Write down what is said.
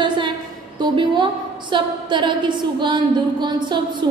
है तो भी वो सब तरह की सुगंध दुर्गंध सब।